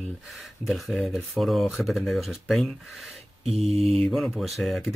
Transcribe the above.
del foro GP32 Spain. Y bueno, pues aquí.